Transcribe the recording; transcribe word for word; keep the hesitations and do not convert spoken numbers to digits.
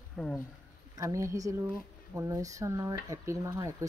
আমি আহিছিলোঁ ঊনৈছ চনৰ এপ্ৰিল মাহৰ একৈছ।